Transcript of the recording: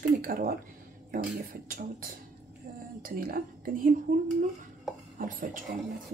ግን ይቀረዋል። ያው እየፈጨሁት እንትን ይላል። ግን ይህን ሁሉ አልፈጨውም።